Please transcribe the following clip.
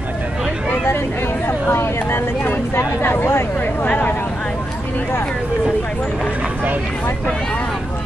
They let the game complete, and then the team said, you know what, you screwed up. Why put your arm?